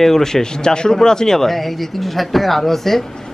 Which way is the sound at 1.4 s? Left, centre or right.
Centre.